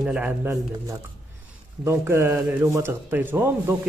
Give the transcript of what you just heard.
العامة للمملكة. Donc المعلومات غطيتهم. Donc.